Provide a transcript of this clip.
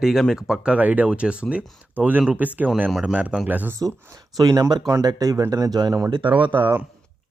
మీకు పక్కాగా ఐడియా వచ్చేస్తుంది. 1000 రూపీస్కే ఉన్నాయన్నమాట marathon classes. So ఈ నెంబర్ కాంటాక్ట్ అయ్యి వెంటనే జాయిన్ అవ్వండి. తర్వాత.